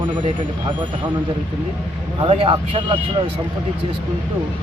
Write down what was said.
అనబడేటువంటి భాగవత హవనం జరుగుతుంది. అలాగే అక్షర లక్షల సంపుటి చేసుకుంటూ.